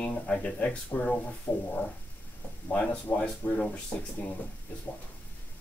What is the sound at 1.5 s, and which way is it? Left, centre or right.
Speech, left.